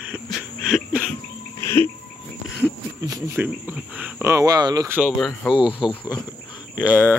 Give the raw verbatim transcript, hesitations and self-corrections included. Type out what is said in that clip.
Oh, wow, it looks over. Oh, oh, yeah.